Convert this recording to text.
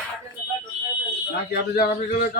নাকি আপনি যান, আপনি গেলে।